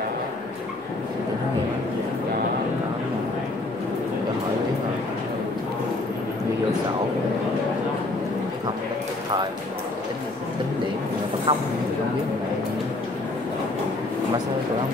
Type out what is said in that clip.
Cho hỏi chứ ghi vô sổ chứ không tính tức thời, tính điểm mà có khóc thì không biết là mà sao tụi ông.